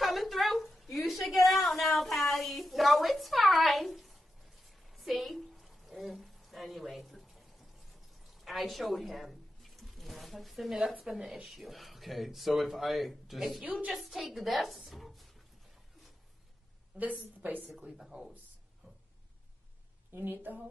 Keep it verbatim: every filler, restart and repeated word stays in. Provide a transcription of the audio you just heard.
Coming through. You should get out now, Patty. No, it's fine. See? Mm. Anyway, I showed him. Yeah, that's the, that's been the issue. Okay, so if I just If you just take this, this is basically the hose. You need the hose?